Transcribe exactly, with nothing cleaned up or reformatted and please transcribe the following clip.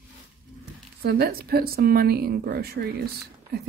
So let's put some money in groceries. I